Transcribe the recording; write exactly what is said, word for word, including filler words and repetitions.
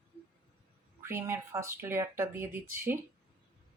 ক্রিমের ফার্স্ট লেয়ারটা দিয়ে দিচ্ছি।